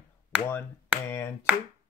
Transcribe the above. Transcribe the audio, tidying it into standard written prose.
1 and 2.